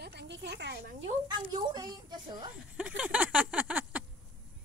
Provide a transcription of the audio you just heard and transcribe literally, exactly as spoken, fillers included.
Ăn cái khác này bạn vú. Ăn vú đi cho sữa.